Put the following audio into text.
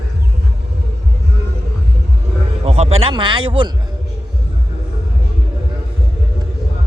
โอ้ ข้อยไปนำหาอยู่พุ้น